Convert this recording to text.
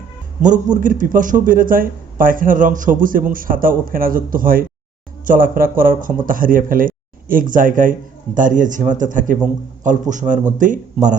মোরগ মুরগির পিপাসাও বেড়ে যায়, পায়খানার রং সবুজ এবং সাদা ও ফেনাযুক্ত হয়, চলাফেরা করার ক্ষমতা হারিয়ে ফেলে, এক জায়গায় দাঁড়িয়ে ঝিমাতে থাকে এবং অল্প সময়ের মধ্যেই মারা।